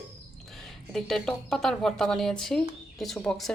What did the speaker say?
এদিকটায় টক পাতার ভর্তা বানিয়েছি, কিছু বক্সের।